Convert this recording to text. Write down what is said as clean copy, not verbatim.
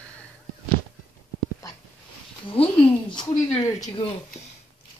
뭔 소리를 지금.